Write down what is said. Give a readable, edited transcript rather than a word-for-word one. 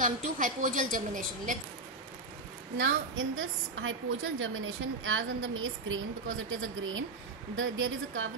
Come to hypogeal germination. Now in this hypogeal germination, as in the maize grain, because it is a grain, there is a